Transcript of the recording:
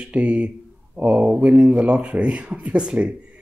PhD or winning the lottery, obviously.